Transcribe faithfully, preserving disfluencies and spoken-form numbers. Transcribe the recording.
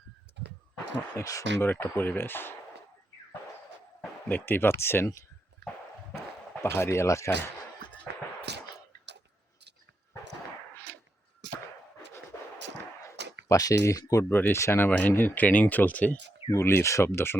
অনেক সুন্দর একটা পরিবেশ দেখতেই পাচ্ছেন, পাহাড়ি এলাকায়। পাশেই কোটবাড়ি সেনাবাহিনীর ট্রেনিং চলছে, গুলির শব্দ।